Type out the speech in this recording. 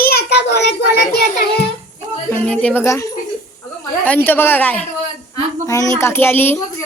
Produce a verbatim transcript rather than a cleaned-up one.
आता बोलत बोलत येत आहे. आणि ते बघा, आणि तो बघा काय. आणि काकी आली.